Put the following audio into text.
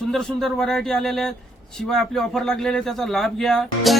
सुंदर सुंदर व्हरायटी आलेल्या आहेत. शिवाय आपली ऑफर लागलेले आहे, त्याचा लाभ घ्या.